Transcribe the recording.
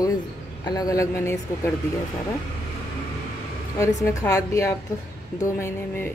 अलग अलग मैंने इसको कर दिया सारा। और इसमें खाद भी आप 2 महीने में।